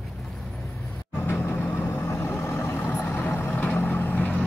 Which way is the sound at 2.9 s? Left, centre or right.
Left.